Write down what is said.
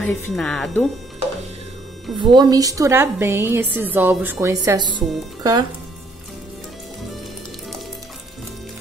Refinado. Vou misturar bem esses ovos com esse açúcar.